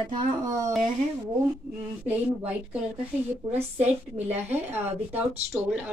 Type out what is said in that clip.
था है वो plane white colour का है। ये पूरा सेट मिला है विदाउट स्टोल।